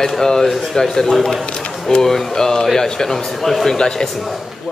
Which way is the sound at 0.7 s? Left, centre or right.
Centre.